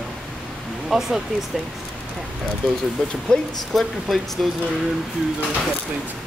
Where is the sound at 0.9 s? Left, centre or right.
Centre.